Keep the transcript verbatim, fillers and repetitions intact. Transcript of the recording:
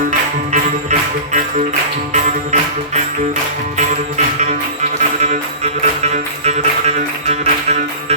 (no speech)